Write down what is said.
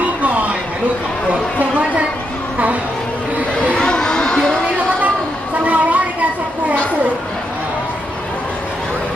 รูปหน่อยถ่ายรูปสองคน ผมก็จะ ค่ะ อยู่ตรงนี้เราก็ต้องสภาวะในการทรงตัวสูง